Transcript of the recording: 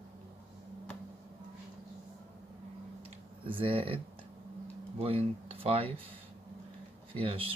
زائد 0.5 في 20.